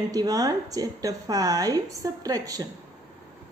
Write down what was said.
21, chapter 5, subtraction.